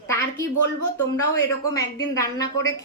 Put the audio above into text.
তার কি বলবো, তোমরাও এরকম একদিন রান্না করে।